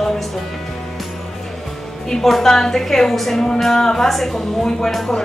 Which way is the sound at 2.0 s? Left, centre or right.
Centre.